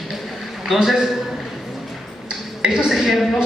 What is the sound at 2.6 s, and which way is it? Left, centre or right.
Speech, right.